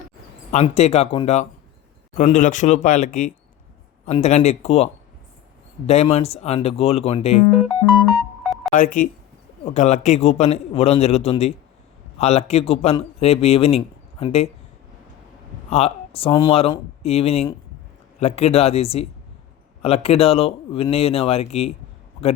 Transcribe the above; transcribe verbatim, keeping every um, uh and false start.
అంతేకాకుండా రెండు లక్షల రూపాయలకి అంతకంటే ఎక్కువ diamonds and gold కొంటే వారికి ఒక లక్కీ కూపన్ ఇవ్వడం జరుగుతుంది. ఆ లక్కీ కూపన్ రేపు ఈవినింగ్, అంటే ఆ సోమవారం evening lucky draw తీసి, ఆ లక్కీ డ్రాలో విన్ అయిన వారికి ఒక.